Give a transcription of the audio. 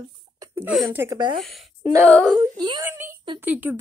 You gonna take a bath? No, you need to take a